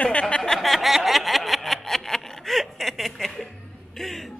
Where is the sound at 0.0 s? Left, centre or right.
Left.